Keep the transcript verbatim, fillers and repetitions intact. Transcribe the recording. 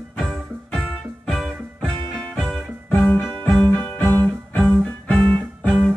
(no speech)